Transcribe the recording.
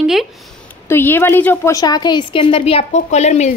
तो ये वाली जो पोशाक है इसके अंदर भी आपको कलर मिल।